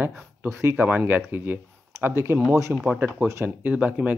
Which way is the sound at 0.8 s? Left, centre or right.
Right.